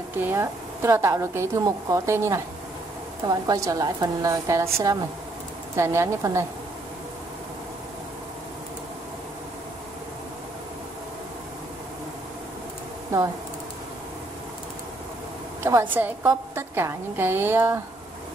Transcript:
Cái tức là tạo được cái thư mục có tên như này. Các bạn quay trở lại phần cài đặt setup này, giải nén cái phần này. Rồi các bạn sẽ copy tất cả những cái.